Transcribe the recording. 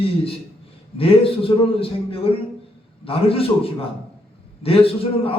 내 스스로는 생명을 나눠줄 수 없지만 내 스스로는.